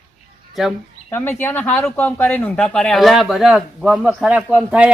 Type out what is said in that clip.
ચમ? તમે ત્યાંના સારું કામ કરીને ઊંધા પડ્યા. એટલે આ બધા ગામમાં ખરાબ કામ થાય.